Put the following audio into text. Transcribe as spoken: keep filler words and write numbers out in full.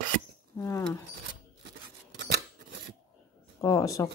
Nah, gosok.